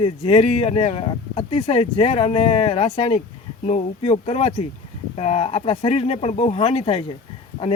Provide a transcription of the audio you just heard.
ઝેરી અને અતિશય ઝેર અને રાસાયણિકનો ઉપયોગ કરવાથી આપણા શરીરને પણ બહુ હાનિ થાય છે. અને